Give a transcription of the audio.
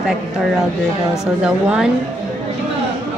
Pectoral girdle. So the one